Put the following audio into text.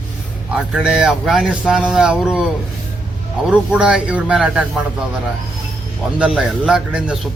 ಆ ಕಡೆ ಅಫ್ಘಾನಿಸ್ತಾನದ ಅವರು ಕೂಡ ಇವ್ರ ಮೇಲೆ ಅಟ್ಯಾಕ್ ಮಾಡ್ತಾ ಇದಾರೆ. ಒಂದಲ್ಲ, ಎಲ್ಲ ಕಡೆಯಿಂದ.